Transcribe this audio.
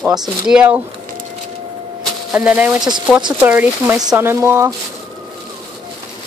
Awesome deal. And then I went to Sports Authority for my son-in-law.